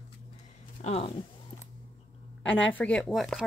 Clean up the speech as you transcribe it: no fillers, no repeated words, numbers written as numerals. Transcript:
And I forget what card.